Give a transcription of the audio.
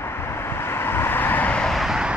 (no speech)